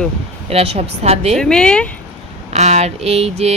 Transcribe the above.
এরা সব ছাদে। আর এই যে।